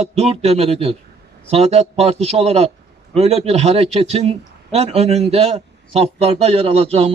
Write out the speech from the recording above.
Dur demelidir. Saadet Partisi olarak böyle bir hareketin en önünde saflarda yer alacağımız.